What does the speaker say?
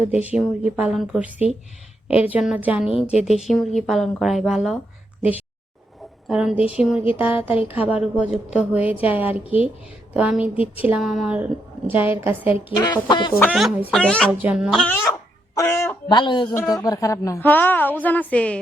দেশি মুরগি পালন করছি, এর জন্য জানি যে দেশি মুরগি পালন করাই ভালো। কারণ দেশি মুরগি তাড়াতাড়ি খাবার উপযুক্ত হয়ে যায় আর কি। তো আমি দিচ্ছিলাম আমার জায়ের কাছে আর কি, কতটুকু ওজন হয়েছে দেখার জন্য। ভালো ওজন তো একবার খারাপ না। হ্যাঁ, ওজন আছে।